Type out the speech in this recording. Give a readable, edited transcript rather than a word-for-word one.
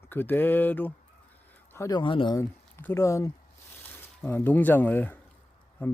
그대로 활용하는 그런 농장을.